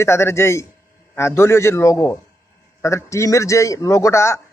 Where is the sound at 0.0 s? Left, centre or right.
Left.